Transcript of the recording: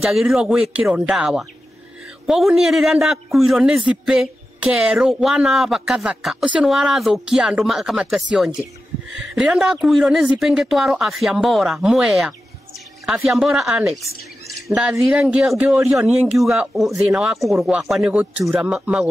Njagĩrĩirwo gwĩkĩrwo ndawa. Koguo niĩ rĩrĩa ndakuirwo nĩ zipĩ kerũ wana bakathaka ũcio nĩ warathukia andũ makamatua cionje. Rĩrĩa ndakuirwo nĩ zipĩ ngĩtwarwo Afya Bora Mwea, Afya Bora Annex, ndathire ngĩũrio niĩ ngiuga thĩna wa kũgũrũ gwakwa nĩ gũtura magũrũ.